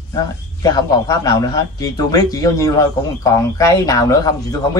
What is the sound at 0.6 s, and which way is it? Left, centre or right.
A man's voice, centre.